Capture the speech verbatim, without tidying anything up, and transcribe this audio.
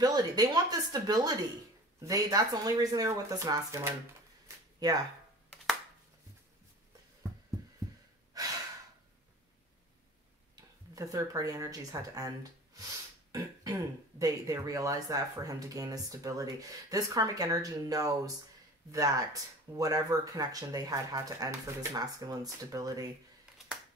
They want the stability. They, that's the only reason they were with this masculine. Yeah. The third party energies had to end. they, they realized that for him to gain his stability. This karmic energy knows that whatever connection they had had to end for this masculine stability.